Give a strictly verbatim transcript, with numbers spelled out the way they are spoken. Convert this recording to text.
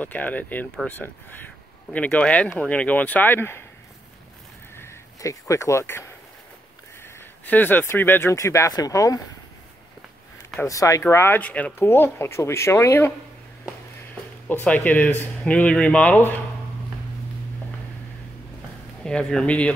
Look at it in person. We're gonna go ahead, we're gonna go inside, take a quick look. This is a three bedroom, two bathroom home. Has a side garage and a pool, which we'll be showing you. Looks like it is newly remodeled. You have your immediate